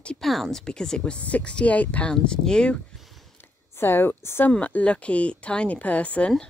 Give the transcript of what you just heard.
Because it was £68 new. So some lucky tiny person.